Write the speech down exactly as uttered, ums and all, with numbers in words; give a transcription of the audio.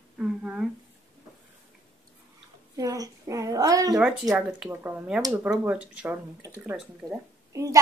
Угу. Давайте ягодки попробуем. Я буду пробовать черненькое. Ты красненькое, да? Да.